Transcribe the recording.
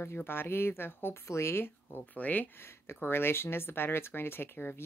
Of your body, the hopefully, the correlation is the better it's going to take care of